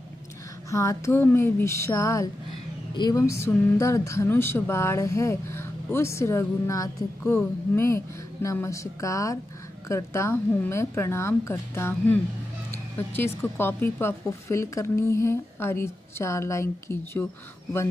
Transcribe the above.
हाथों में विशाल एवं सुंदर धनुष बाण है, उस रघुनाथ को मैं नमस्कार करता हूँ, मैं प्रणाम करता हूँ। बच्चे, इसको कॉपी पर आपको फिल करनी है और ये 4 लाइन की जो।